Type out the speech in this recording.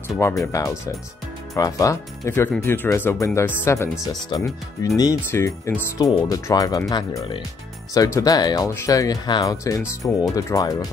to worry about it. However, if your computer is a Windows 7 system, you need to install the driver manually. So today I'll show you how to install the driver.